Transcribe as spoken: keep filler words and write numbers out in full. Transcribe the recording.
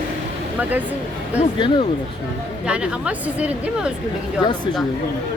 Magazin, Yok, genel olarak söylüyorum. Yani ama sizlerin değil mi özgürlüğü gidiyor anlamında? Gazetecilerin.